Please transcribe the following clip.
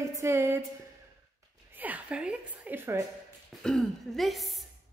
Yeah, very excited for it. This